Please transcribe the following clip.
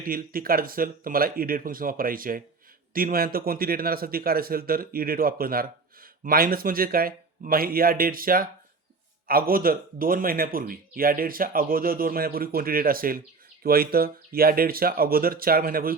येईल ती काढायची असेल तर मला E date function वापरायची आहे. 3 महिन्यानंतर कोणती डेट येणार असेल ती काढायची असेल तर ई डेट वापरणार. मायनस म्हणजे काय? या डेटच्या अगोदर 2 महिन्यापूर्वी, या डेटच्या अगोदर 2 महिन्यापूर्वी कोणती डेट असेल किंवा इथं या डेटच्या अगोदर 4 महिन्यापूर्वी.